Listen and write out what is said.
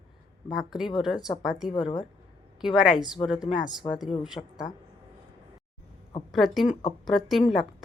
भाकरीबरोबर, चपातीबरोबर किंवा राईसबरोबर तुम्ही आस्वाद घेऊ शकता. अप्रतिम अप्रतिम लागतं.